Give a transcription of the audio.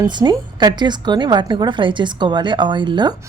Cut చేసుకొని వాటిని కూడా ఫ్రై చేసుకోవాలి ఆయిల్లో.